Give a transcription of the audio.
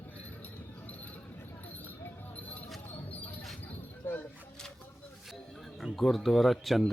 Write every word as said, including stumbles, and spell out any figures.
Gurdwara Chand.